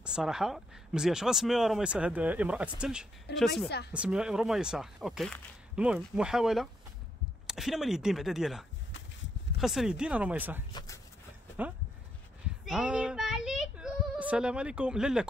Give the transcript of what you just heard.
الصراحة مزيان. شنو غنسميوها رميسه هاد امرأة الثلج؟ شنو اسمها؟ نسميوها رميسه. OK، المهم محاولة. فين هما اليدين بعدا ديالها؟ خاصها اليدين رميسه. ها؟ السلام عليكم. السلام عليكم. لا لا.